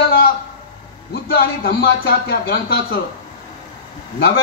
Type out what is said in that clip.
बुद्ध आणि धम्माच्या त्या ग्रंथाचं नव्या.